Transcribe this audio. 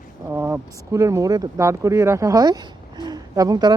স্কুলের মোড়ে দাঁড় করিয়ে রাখা হয় এবং তারা।